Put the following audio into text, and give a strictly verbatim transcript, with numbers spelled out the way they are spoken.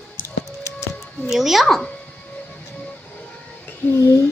Really all. Okay.